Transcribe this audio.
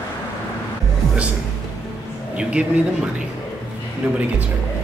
Listen, you give me the money, nobody gets hurt.